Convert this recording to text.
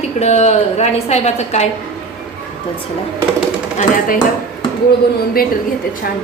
तिकडं राणी साहेबाचं काय. तर चला, आणि आता ह्या गोळ बनवून बेटर घेते छान.